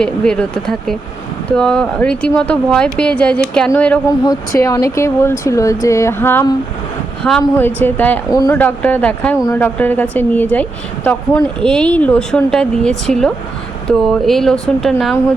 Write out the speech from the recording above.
বেরোতে থাকে। তো রীতিমতো ভয় পেয়ে যায় যে কেন এরকম হচ্ছে। অনেকেই বলছিল যে হাম হাম হয়েছে, তাই অন্য ডক্টর দেখায়, অন্য ডক্টরের কাছে নিয়ে যাই। তখন এই লোশনটা দিয়েছিল। তো এই লোশনটার নাম।